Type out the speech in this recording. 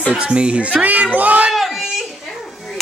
It's me he's 3 and 1!